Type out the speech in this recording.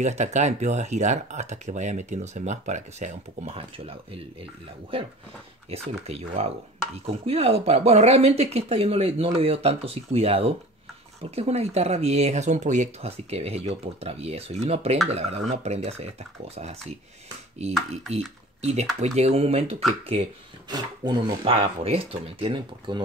Llega hasta acá, empiezo a girar hasta que vaya metiéndose más para que sea un poco más ancho el agujero. Eso es lo que yo hago. Y con cuidado para... Bueno, realmente es que esta yo no le veo tanto así cuidado, porque es una guitarra vieja, son proyectos así que ves yo por travieso. Y uno aprende, la verdad, uno aprende a hacer estas cosas así. Y después llega un momento que uno no paga por esto, ¿me entienden? Porque uno